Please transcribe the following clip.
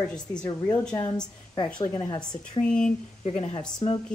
Gorgeous. These are real gems. You're actually gonna have citrine, you're gonna have smoky.